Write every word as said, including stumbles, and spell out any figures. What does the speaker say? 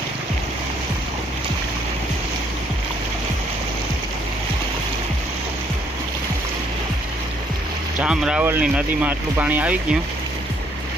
જામ રાવલની નદીમાં આટલું પાણી આવી ગયું.